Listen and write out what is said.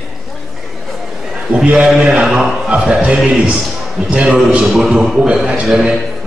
Obiara mmue n'ano after 10 minutes, ne €10 hyɛ bɔtɔm, wobɛka kyerɛ me.